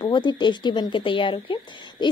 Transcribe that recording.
बहुत ही टेस्टी बन के तैयार होके। तो।